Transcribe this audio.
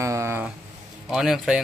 Onion fry.